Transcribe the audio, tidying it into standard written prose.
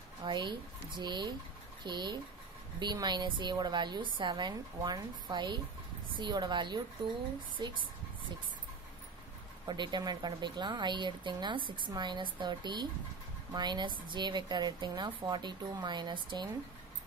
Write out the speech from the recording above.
I J K, B minus ஏவோட value 7 1 5, சியோட value 2 6 6. இப்போ டிட்டர்மினன்ட் கண்டுபிடிக்கலாம். ஐ எடுத்தீங்கன்னா 6 minus 30 minus j vector எடுத்தீங்கன்னா 42 minus 10.